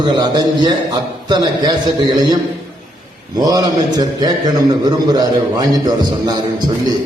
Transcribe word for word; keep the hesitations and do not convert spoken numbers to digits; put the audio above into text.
அடங்கிய அத்தனை கேசட்டுகளையும் முதலமைச்சர் கேட்கணும்னு விரும்புறாரு, வாங்கிட்டு வர சொன்னாருன்னு சொல்லி.